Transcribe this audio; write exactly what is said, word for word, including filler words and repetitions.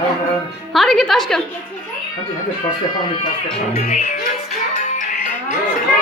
Hadi git aşkım. Hadi hadi pasta yapalım, hadi pasta yapalım. Geçti.